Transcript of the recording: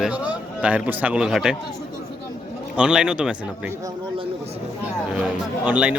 তাহেরপুর ছাগলের হাটে। অনলাইনেও তো বেচেন আপনি? অনলাইনে।